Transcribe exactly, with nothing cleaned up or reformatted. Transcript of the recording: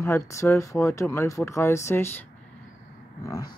Halb zwölf heute, um elf Uhr dreißig. Ja.